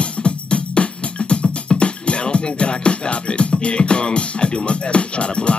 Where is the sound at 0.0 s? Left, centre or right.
Left.